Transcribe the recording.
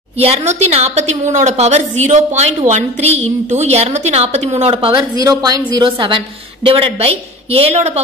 243ஓட power 0.13 into 243ஓட power 0.07 divided by 7ஓட.